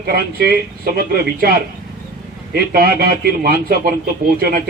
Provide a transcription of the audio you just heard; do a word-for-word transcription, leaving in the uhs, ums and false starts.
आंबेडकरांचे समग्र विचार हे तळागाळातील माणसापर्यंत पोहोचवण्याच्या.